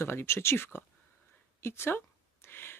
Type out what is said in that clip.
Głosowali przeciwko. I co?